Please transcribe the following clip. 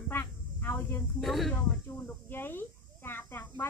ប្រាក់ឲ្យយើងខ្ញុំយកមកជូនលោកយាយចាទាំង3។